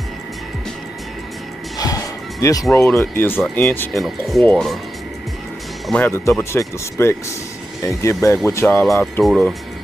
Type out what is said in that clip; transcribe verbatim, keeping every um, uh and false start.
This rotor is an inch and a quarter. I'm gonna have to double check the specs and get back with y'all. I'll throw the